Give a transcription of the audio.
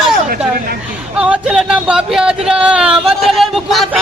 আমার ছেলের নাম বাপি হাজরা। আমার ছেলের মুখ।